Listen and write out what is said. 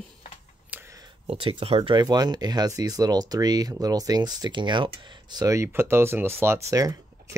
We'll take the hard drive one. It has these little three little things sticking out. So you put those in the slots there.